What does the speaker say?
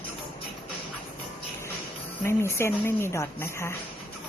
ไม่มีเส้นไม่มีดอทนะคะ